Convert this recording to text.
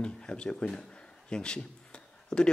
ꯍꯥꯏꯕꯁꯦ ꯑꯩꯈꯣꯏꯅ ꯌꯦꯡꯁꯤ꯫ ꯑꯗꯨꯗꯤ꯫